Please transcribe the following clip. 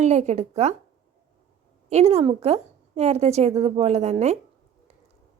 എടുക്കുക. ഇനി നമുക്ക് നേരത്തെ ചെയ്തതുപോലെ തന്നെ.